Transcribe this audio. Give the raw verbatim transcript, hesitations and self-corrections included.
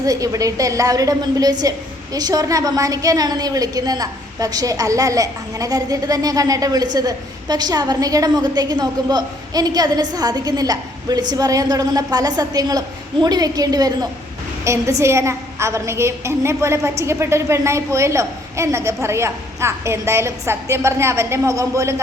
ഇവിടെ ഇട്ട് എല്ലാവരുടെ മുൻപിൽ വെച്ച് കിഷോറിനെ അപമാനിക്കാനാണ് നീ വിളിക്കുന്നതെന്നാ. പക്ഷേ അല്ല അല്ലേ, അങ്ങനെ കരുതിയിട്ട് തന്നെയാണ് കണ്ണേട്ട വിളിച്ചത്. പക്ഷെ അവർണികയുടെ മുഖത്തേക്ക് നോക്കുമ്പോൾ എനിക്കതിന് സാധിക്കുന്നില്ല. വിളിച്ചു പറയാൻ തുടങ്ങുന്ന പല സത്യങ്ങളും മൂടി വെക്കേണ്ടി വരുന്നു. എന്തു ചെയ്യാനാ, അവർണികയും എന്നെ പോലെ പറ്റിക്കപ്പെട്ട ഒരു പെണ്ണായി പോയല്ലോ എന്നൊക്കെ പറയാം. ആ എന്തായാലും സത്യം പറഞ്ഞ അവന്റെ മുഖം പോലും.